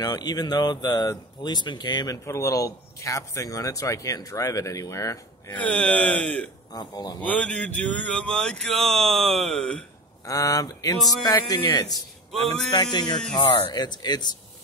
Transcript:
Even though the policeman came and put a little cap thing on it so I can't drive it anywhere. And, Hey! Oh, hold on. What are you doing on my car? I'm inspecting it. I'm inspecting your car. It's.